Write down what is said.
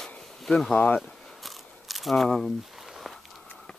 It's been hot.